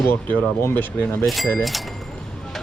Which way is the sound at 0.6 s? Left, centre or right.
Left.